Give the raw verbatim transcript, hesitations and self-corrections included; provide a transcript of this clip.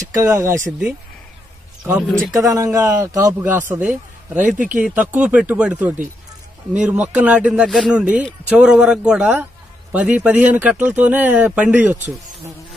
చిక్కగా కాసిద్ది, కాపు చిక్కదనంగా కాపు కాస్తుంది. రైతుకి తక్కువ పెట్టుబడితోటి మీరు మొక్క నాటిన దగ్గర నుండి చివరి వరకు కూడా పది పదిహేను కట్టలతోనే పండియొచ్చు.